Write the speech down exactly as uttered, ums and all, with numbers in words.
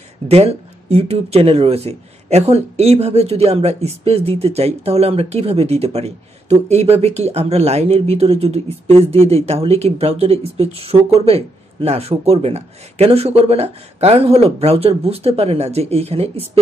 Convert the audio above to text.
দেন YouTube channel রয়েছে। এখন এইভাবে যদি আমরা স্পেস দিতে চাই তাহলে আমরা কিভাবে দিতে পারি? তো এইভাবে কি আমরা লাইনের ভিতরে যদি স্পেস দিয়ে দেই তাহলে কি ব্রাউজারে স্পেস শো করবে? না, শো করবে না। কেন শো করবে না? কারণ হলো ব্রাউজার বুঝতে পারে না যে এইখানে স্পেস।